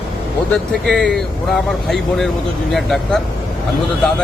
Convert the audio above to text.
ওদের থেকে ওরা আমার ভাই বোনের মতো জুনিয়র ডাক্তার, আমি ওদের দাদা।